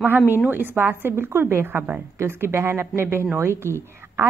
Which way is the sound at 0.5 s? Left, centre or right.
Right.